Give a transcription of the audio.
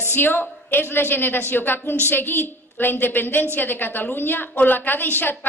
És la generació que ha aconseguit la independència de Catalunya o la que ha deixat.